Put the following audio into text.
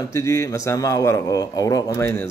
تجي مثلا مع ورقة أوراق مينة.